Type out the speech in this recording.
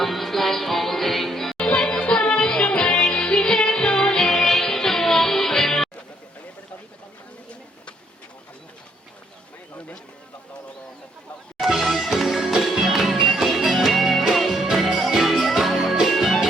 Splash all day. Let's splash away, we dance all day.